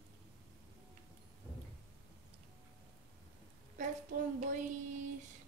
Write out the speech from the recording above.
Westrom boys.